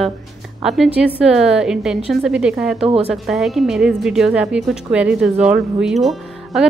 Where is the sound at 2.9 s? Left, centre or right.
Right.